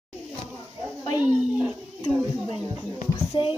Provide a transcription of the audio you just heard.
Oi, tudo bem com vocês?